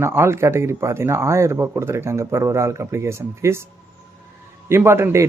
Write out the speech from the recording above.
All category பார்த்தீங்கன்னா 1000 ரூபாய் கொடுத்துருக்காங்க பர் ஒரு ஆளுக்கு application fees. Important date.